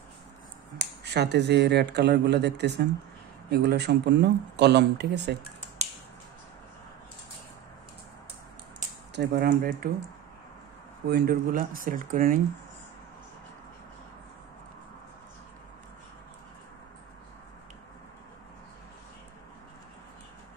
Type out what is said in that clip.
সাথে যে রেড কালারগুলো দেখতেছেন এগুলো সম্পূর্ণ কলম, ঠিক আছে। তো এবার আমরা একটু উইন্ডোরগুলো সিলেক্ট করে নিই।